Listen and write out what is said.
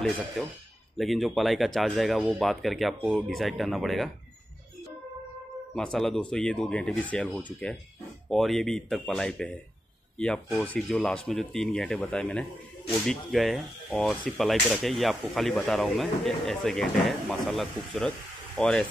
ले सकते हो, लेकिन जो पलाई का चार्ज रहेगा वो बात करके आपको डिसाइड करना पड़ेगा। माशाल्लाह दोस्तों ये 2 घेंटे भी सेल हो चुके हैं और ये भी ईद तक पलाई पे है। ये आपको सिर्फ जो लास्ट में जो 3 घेंटे बताए मैंने वो बिक गए हैं और सिर्फ पलाई पे रखे। ये आपको खाली बता रहा हूँ मैं कि ऐसे घेंटे हैं माशाल्लाह खूबसूरत और ऐसे।